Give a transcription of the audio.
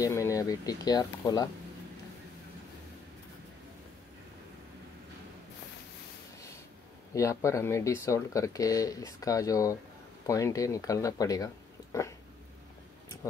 ये मैंने अभी TKR खोला। यहाँ पर हमें डिसोल्ड करके इसका जो पॉइंट है निकालना पड़ेगा।